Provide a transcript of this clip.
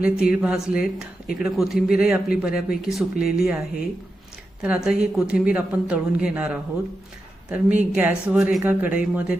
आपले तीळ भाजलेत. इकडे कोथिंबीरही आपली बऱ्यापैकी सुकलेली आहे. तर आता ही कोथिंबीर आपण तळून घेणार आहोत. तर मी गॅसवर एका कढईमध्ये